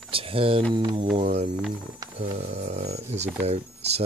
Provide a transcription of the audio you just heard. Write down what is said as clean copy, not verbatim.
10-1 is about